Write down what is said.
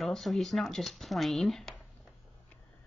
So he's not just plain.